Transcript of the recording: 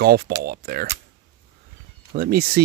Golf ball up there. Let me see.